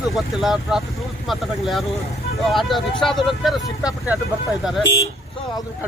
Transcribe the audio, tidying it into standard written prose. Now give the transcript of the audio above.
ಗೊತ್ತಿಲ್ಲ, traffic rules ಮಾತಾಡಂಗಿಲ್ಲ ಯಾರು. ಅಡ್ಡ ರಿಕ್ಷಾದವ್ರು ಸಿಕ್ಕಾಪಟ್ಟೆ ಅಡ್ಡ ಬರ್ತಾ ಇದ್ದಾರೆ. ಸೊ ಅದನ್ನ.